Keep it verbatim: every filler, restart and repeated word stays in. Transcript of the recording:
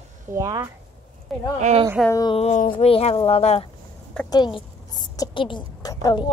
Yeah. And we have a lot of prickly, sticky, prickly.